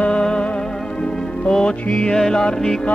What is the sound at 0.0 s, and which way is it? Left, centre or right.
Music, left.